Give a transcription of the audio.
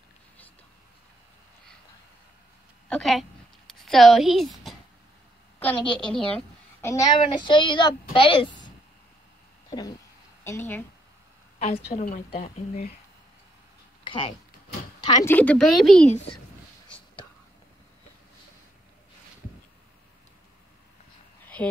Okay, so he's gonna get in here. And now I'm gonna show you the babies. Put him in here. I just put him like that in there. Okay, time to get the babies. Here.